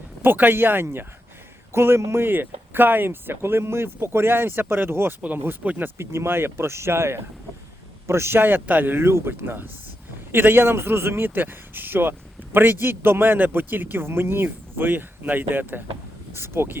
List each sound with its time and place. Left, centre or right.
0.2 s a man's voice: right
2.2 s a man's voice: right